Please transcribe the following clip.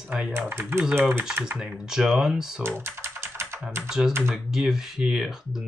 I have a user which is named John, so I'm just gonna give here the